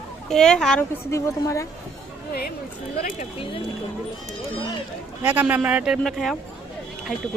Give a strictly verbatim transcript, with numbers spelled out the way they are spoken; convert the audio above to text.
এ আরো কিছু দিব তোমারা। সুন্দর একটা পিজের ভিতর দিল। হ্যাঁ, আমরা আমরা এটা আমরা খাইয়াও। একটু।